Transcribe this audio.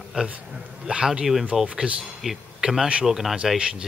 Of how do you involve, because commercial organisations,